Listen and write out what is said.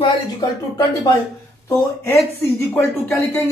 Square is equal to 25। तो x is equal to क्या लिखेंगे?